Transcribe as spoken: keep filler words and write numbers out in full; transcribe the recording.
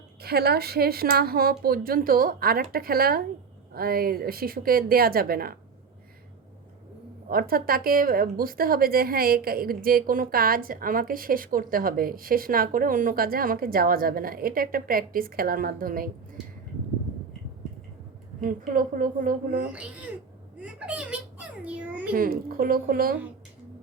খেলা শেষ না হওয়া পর্যন্ত আর একটা খেলা শিশুকে দেয়া যাবে না। অর্থাৎ তাকে বুঝতে হবে যে হ্যাঁ, যে কোনো কাজ আমাকে শেষ করতে হবে, শেষ না করে অন্য কাজে আমাকে যাওয়া যাবে না। এটা একটা প্র্যাকটিস খেলার মাধ্যমেই। হুম, খুলো খুলো খুলো খুলো, হুম, খোলো খোলো।